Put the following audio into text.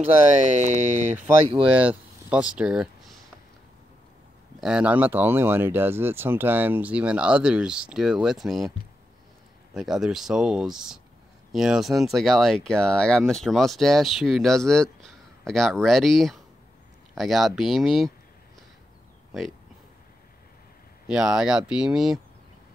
I fight with Buster, and I'm not the only one who does it. Sometimes even others do it with me, like other souls. You know, since I got Mr. Mustache who does it. I got Reddy. I got Beamy. Wait. Yeah, I got Beamy.